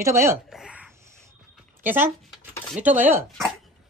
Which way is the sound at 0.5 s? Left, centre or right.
Centre.